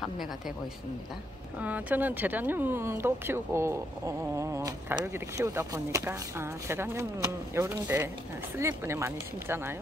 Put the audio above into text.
판매가 되고 있습니다. 저는 제라늄도 키우고 다육이도 키우다 보니까 제라늄 요런데 슬리분에 많이 심잖아요.